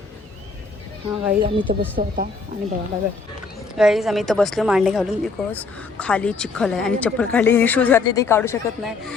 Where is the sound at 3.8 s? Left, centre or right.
Centre.